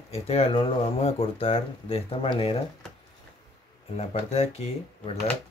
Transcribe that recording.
Este galón lo vamos a cortar de esta manera, en la parte de aquí, ¿verdad?